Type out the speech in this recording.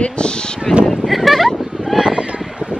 Or is that a